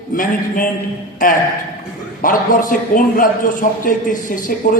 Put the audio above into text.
Management Act. ভারতবর্ষে কোন রাজ্য সবচাইতে শেষে করে?